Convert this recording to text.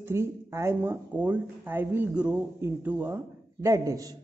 3, I am a colt, I will grow into a dash dash.